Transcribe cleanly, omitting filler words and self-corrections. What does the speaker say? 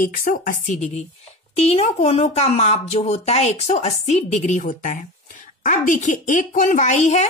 180 degree. तीनों कोणों का माप जो होता है 180 डिग्री होता है। अब देखिए एक कोण y है।